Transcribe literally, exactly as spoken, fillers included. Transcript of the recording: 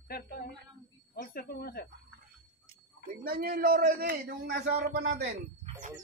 Sir, holster ko muna, sir. Tignan niyo yung low ready, yung nasa harapan natin.